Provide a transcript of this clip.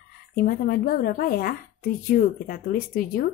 5 tambah 2 berapa ya? 7. Kita tulis 7.